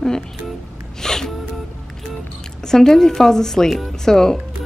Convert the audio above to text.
Sometimes he falls asleep, so.